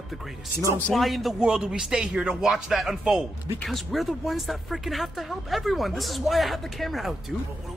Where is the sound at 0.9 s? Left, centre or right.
Centre.